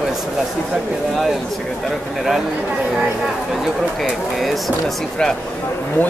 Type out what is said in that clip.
Pues la cifra que da el secretario general, pues yo creo que es una cifra muy